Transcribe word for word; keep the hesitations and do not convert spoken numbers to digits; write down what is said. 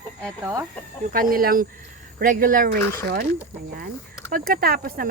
Eto, yung kanilang regular ration. Ayan. Pagkatapos naman,